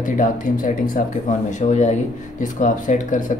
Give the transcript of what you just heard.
Dark theme settings आपके phone में show हो जाएगी, जिसको आप सेट कर सकते।